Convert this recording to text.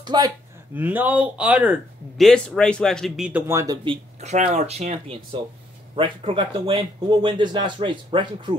Like no other. This race will actually be the one to be crowned our champion. So, Wrecking Crew got the win. Who will win this last race? Wrecking Crew.